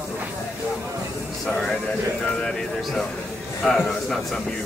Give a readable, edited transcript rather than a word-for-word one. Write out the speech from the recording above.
Sorry, I didn't know that either. So I don't know. It's not something you